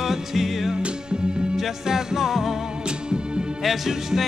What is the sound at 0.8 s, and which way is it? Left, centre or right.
Music, right.